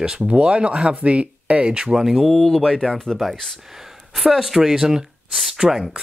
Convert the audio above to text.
Why not have the edge running all the way down to the base? First reason, strength.